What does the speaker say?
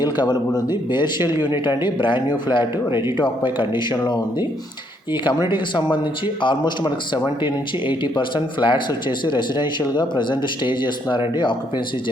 Available ఉంది. Bare shell unit అండి. Brand new flat, ready to occupy కండిషన్లో ఉంది. ఈ కమ్యూనిటీకి సంబంధించి ఆల్మోస్ట్ మనకు 70 నుంచి 80% ఫ్లాట్స్ వచ్చేసి రెసిడెన్షియల్గా ప్రజెంట్ స్టే చేస్తున్నారండి. ఆక్యుపెన్సీ.